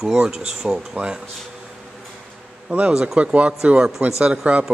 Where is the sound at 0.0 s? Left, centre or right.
Centre.